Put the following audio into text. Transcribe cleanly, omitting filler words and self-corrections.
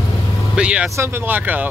But yeah, something like a